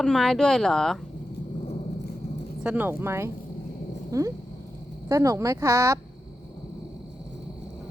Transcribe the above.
นไม้ด้วยเหรอ สนุกไหม หืม สนุกไหมครับ?